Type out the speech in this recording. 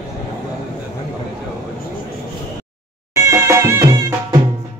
(no speech)